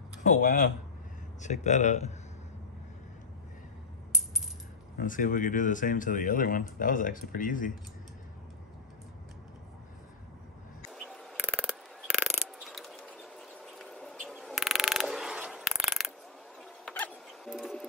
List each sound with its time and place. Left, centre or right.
0.2 s speech: left
4.9 s speech: left
10.9 s mechanisms: centre
16.8 s bird: centre